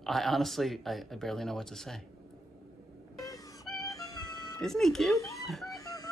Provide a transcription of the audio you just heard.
I honestly, I barely know what to say. Isn't he cute?